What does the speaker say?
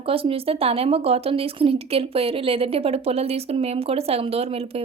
కోసం చూస్తే తనేమో గౌతమ్ తీసుకుని ఇంటికి వెళ్ళిపోయారు. లేదంటే ఇప్పుడు పుల్లలు తీసుకుని మేము కూడా సగం దూరం వెళ్ళిపోయాం.